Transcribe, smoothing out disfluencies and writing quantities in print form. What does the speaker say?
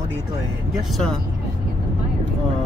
Dito eh. Just